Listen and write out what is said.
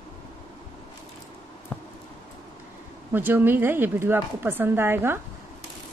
मुझे उम्मीद है ये वीडियो आपको पसंद आएगा।